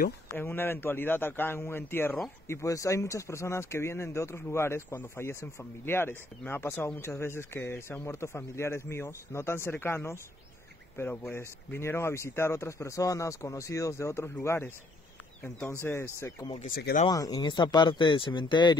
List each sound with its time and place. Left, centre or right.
0.3 s a man's voice: left
2.4 s speech: left
17.1 s speech: left